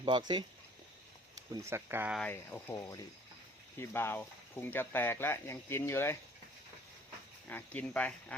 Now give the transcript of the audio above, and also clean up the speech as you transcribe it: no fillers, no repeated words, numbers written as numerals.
บอกสิ คุณสกาย โอ้โหดิ พี่บ่าวพุงจะแตกแล้วยังกินอยู่เลย อ่ะกินไป